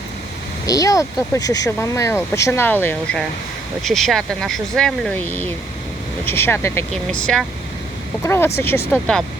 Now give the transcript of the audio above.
І я от хочу, щоб ми починали вже очищати нашу землю і очищати такі місця. Покрова — це чистота.